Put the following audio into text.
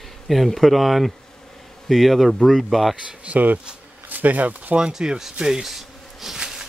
And put on the other brood box so they have plenty of space.